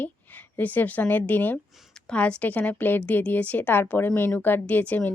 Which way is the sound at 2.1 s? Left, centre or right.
Centre.